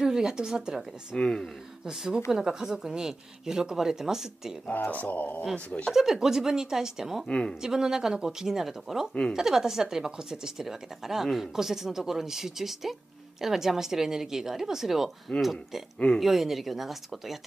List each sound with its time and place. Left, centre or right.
0.0 s speech: centre
1.1 s speech: centre
1.9 s a woman's voice: centre
4.7 s speech: left
5.9 s a woman's voice: centre
7.2 s speech: left
7.6 s a woman's voice: centre